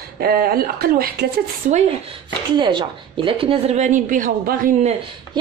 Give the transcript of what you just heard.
على الأقل واحد 3 السوايع في الثلاجة. الا كنا زربانين بها وباغين.